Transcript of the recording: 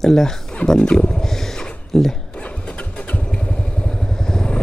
ले बंदी हो गई ले।